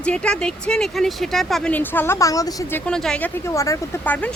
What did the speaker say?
যেটা দেখছেন এখানে সেটাই পাবেন ইনশাল্লাহ। বাংলাদেশের যে কোনো জায়গা থেকে অর্ডার করতে পারবেন।